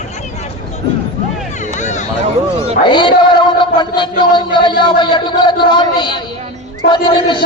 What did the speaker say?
ఐదవ రౌండ్ 1250 అడుగుల దూరాన్ని 10 నిమిషాలు.